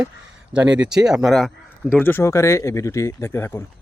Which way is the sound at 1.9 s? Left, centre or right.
Left.